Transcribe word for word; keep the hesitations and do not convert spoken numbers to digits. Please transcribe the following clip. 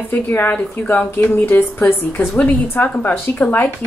Figure out if you gonna give me this pussy. Cause what are you talking about? She could like you.